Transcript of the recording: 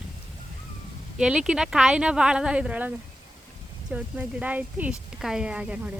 ಎಲಿಕಿನ ಕಾಯಿನ ಭಾಳ ಅದಾವ ಇದ್ರೊಳಗೆ. ಚೋಟ್ ಮ್ಯಾಗ ಗಿಡ ಐತಿ, ಇಷ್ಟು ಕಾಯಿ ಆಗ್ಯಾವ ನೋಡಿ.